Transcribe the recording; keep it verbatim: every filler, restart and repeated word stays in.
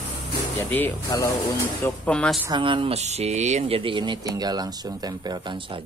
Jadi kalau untuk pemasangan mesin, jadi ini tinggal langsung tempelkan saja.